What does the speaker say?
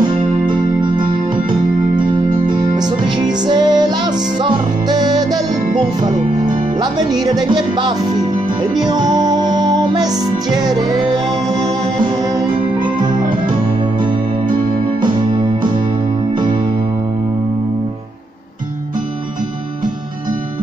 Questo decise la sorte del bufalo, l'avvenire dei miei baffi e il mio mestiere.